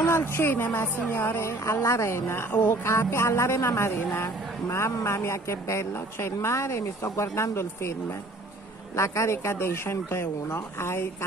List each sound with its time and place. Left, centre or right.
0.0 s a woman's voice: left
1.1 s speech: left
8.9 s speech: left